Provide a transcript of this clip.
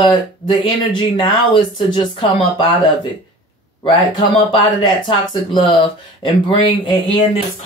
But the energy now is to just come up out of it, right? Come up out of that toxic love and bring and end this.